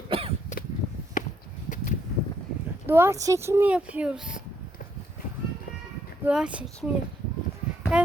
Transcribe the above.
Doğa çekimi yapıyoruz. Doğa çekimi yapıyoruz.